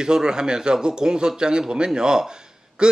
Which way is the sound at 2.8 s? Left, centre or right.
Right.